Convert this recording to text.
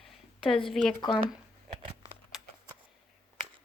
To jest wieko.